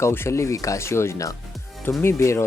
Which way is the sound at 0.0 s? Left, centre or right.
Left.